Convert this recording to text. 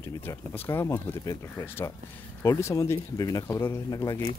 मित्र नमस्कार, म हुँ दिपेन्द्र श्रेष्ठ। पोल्ट्री सम्बन्धी विभिन्न खबरहरू हेर्नका लागि।